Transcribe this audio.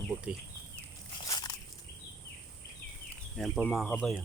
Buti. Ayan po mga kabay.